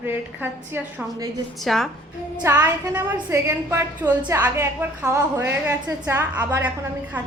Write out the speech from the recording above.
Bread খাচ্ছি আর সঙ্গে এই যে চা। চা এখানে আমার সেকেন্ড পার্ট চলছে, আগে একবার খাওয়া হয়ে গেছে চা, আবার এখন আমি খাচ্ছি।